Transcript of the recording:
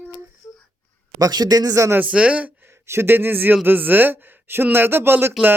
Bak şu deniz anası, şu deniz yıldızı, şunlar da balıklar.